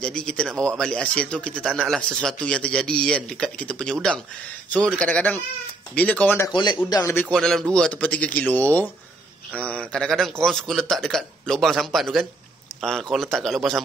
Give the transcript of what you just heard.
Jadi kita nak bawa balik hasil tu, kita tak naklah sesuatu yang terjadi kan dekat kita punya udang. So kadang-kadang bila korang dah collect udang lebih kurang dalam 2 atau 3 kilo, kadang-kadang korang suka letak dekat lubang sampan tu kan. Korang letak kat lubang sampan.